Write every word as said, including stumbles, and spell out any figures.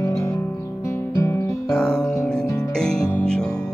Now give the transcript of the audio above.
I'm an angel.